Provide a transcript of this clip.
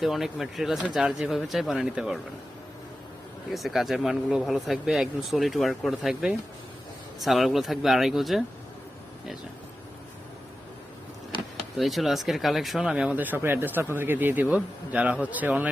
অনেক ম্যাটেরিয়াল আছে, যার যেভাবে চাই বানিয়ে নিতে পারবেন। ঠিক আছে, কাজের মানগুলো ভালো থাকবে, একদম সলিড ওয়ার্ক করে থাকবে। সালোয়ারগুলো থাকবে 2.5 গজে। তো এই ছিল আজকের কালেকশন। আমি আমাদের শপের অ্যাড্রেসটা আপনাদেরকে দিয়ে দিব। যারা হচ্ছে অনলাইন।